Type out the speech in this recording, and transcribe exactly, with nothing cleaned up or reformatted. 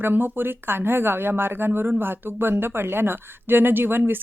ब्रह्मपुरी कान्हळगाव या मार्गांवरून वाहतूक बंद पडल्यानं जनजीवन.